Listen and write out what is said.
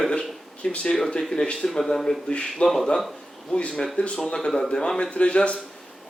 Kimseyi ötekileştirmeden ve dışlamadan bu hizmetleri sonuna kadar devam ettireceğiz.